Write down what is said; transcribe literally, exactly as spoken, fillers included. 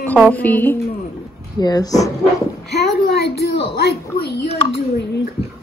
Coffee. Yes. How do I do it like what you're doing?